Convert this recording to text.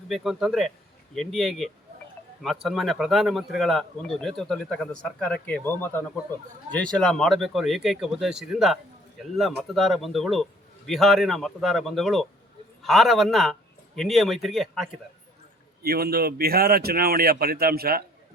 ಬೇಕು ಅಂತಂದರೆ NDAಗೆ ಸನ್ಮಾನ್ಯ ಪ್ರಧಾನಮಂತ್ರಿಗಳ ಒಂದು ನೇತೃತ್ವದಲ್ಲಿರ್ತಕ್ಕಂಥ ಸರ್ಕಾರಕ್ಕೆ ಬಹುಮತವನ್ನು ಕೊಟ್ಟು ಜಯಶೀಲ ಮಾಡಬೇಕು ಅನ್ನೋ ಏಕೈಕ ಉದ್ದೇಶದಿಂದ ಎಲ್ಲ ಮತದಾರ ಬಂಧುಗಳು, ಬಿಹಾರಿನ ಮತದಾರ ಬಂಧುಗಳು ಹಾರವನ್ನು NDA ಮೈತ್ರಿಗೆ ಹಾಕಿದ್ದಾರೆ. ಈ ಒಂದು ಬಿಹಾರ ಚುನಾವಣೆಯ ಫಲಿತಾಂಶ.